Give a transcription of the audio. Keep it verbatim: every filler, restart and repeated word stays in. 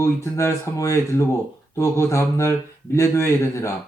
이튿날 사모에 들르고 또 그 다음날 밀레도에 이르니라.